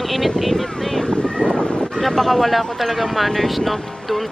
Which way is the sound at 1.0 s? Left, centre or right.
Left.